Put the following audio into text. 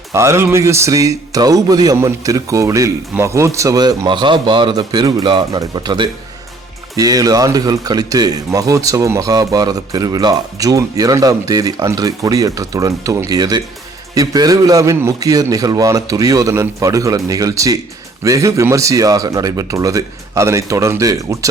அருள்மிகு ஸ்ரீ திரௌபதி அம்மன் திருக்கோவிலில் மகோத்சவ மகாபாரத பெருவிழா நடைபெற்றது. 7 ஆண்டுகள் கழித்து மகோத்சவ மகாபாரத பெருவிழா ஜூன் 2ஆம் தேதி அன்று கொடியேற்றத்துடன் துவங்கியது. இப்பெருவிழாவின் முக்கிய நிகழ்வான துரியோதனன் படுகள நிகழ்ச்சி வெகு விமர்சையாக நடைபெற்றுள்ளது. அதனைத் தொடர்ந்து உற்சவ